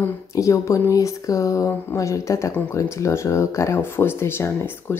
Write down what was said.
Eu bănuiesc că majoritatea concurenților care au fost deja în excursie.